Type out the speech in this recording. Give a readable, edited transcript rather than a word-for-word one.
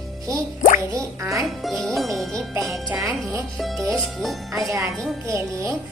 ही मेरी आन, यही मेरी पहचान है। देश की आज़ादी के लिए।